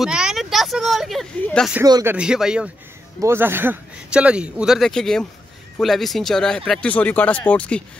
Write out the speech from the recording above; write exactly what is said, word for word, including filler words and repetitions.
मैंने दस गोल कर दिए। दस गोल कर दिए भाई, अब बहुत ज़्यादा। चलो जी, उधर देखे game, full heavy scene चल रहा है, प्रैक्टिस हो रही है ओकाड़ा स्पोर्ट्स की।